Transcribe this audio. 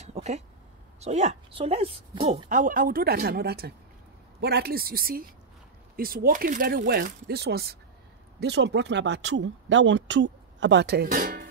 Okay, so yeah, so let's go. I will do that another time. But at least you see, it's working very well. This one brought me about two. That one two, about.